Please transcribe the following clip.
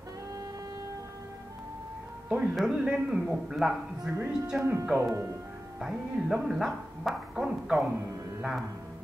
Tôi lớn lên ngụp lặn dưới chân cầu, tay lấm lắp bắt con còng làm.